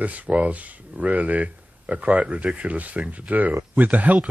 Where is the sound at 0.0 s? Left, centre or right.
Right.